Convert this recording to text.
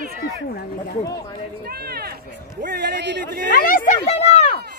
Qu'est-ce qu'ils font là, les gars? Oui, allez Dimitri. Allez, sortez-la.